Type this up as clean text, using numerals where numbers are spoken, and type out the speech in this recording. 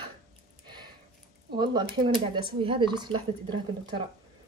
والله الحين وأنا قاعدة أسوي هذا جيت في لحظة إدراك إنه ترى.